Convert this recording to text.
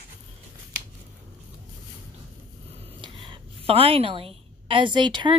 Finally, as they turned